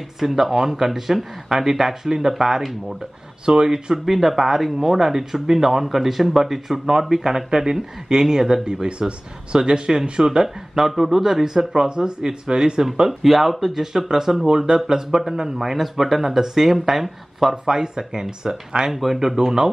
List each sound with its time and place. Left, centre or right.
0.2 s speech: centre
3.4 s speech: right
4.0 s speech: centre
8.8 s speech: right
10.8 s speech: centre
11.4 s speech: right
13.2 s speech: centre
17.6 s speech: right
18.9 s speech: centre